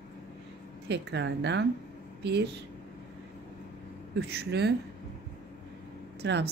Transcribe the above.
Tekrardan bir üçlü trabzan.